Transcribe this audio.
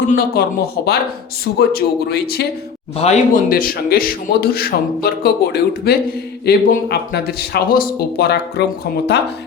কর্ম হবার শুভ যোগ রয়েছে। ভাই বোনদের সঙ্গে সুমধুর সম্পর্ক গড়ে উঠবে এবং আপনাদের সাহস ও পরাক্রম ক্ষমতা।